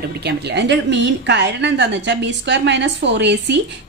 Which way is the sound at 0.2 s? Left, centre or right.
Right.